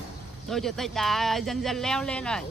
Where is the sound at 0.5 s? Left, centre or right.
Centre.